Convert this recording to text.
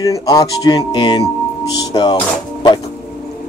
Oxygen, and